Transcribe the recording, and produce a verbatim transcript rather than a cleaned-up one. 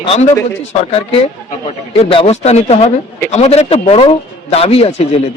আমরা বলছি সরকারকে এর ব্যবস্থা নিতে হবে। আমাদের একটা বড় দাবি আছে জেলেদের।